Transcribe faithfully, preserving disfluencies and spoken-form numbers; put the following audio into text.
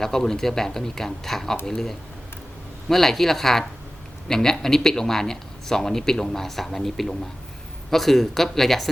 แล้วก็ Bollinger Band ก็มีการถ่างออกเรื่อยๆ เมื่อไหร่ที่ราคา อย่างเนี้ยวันนี้ปิดลงมาเนี่ยสองวันนี้ปิดลงมาสามวันนี้ปิดลงมา ก็คือก็ระยะ